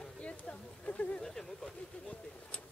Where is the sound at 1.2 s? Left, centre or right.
Centre.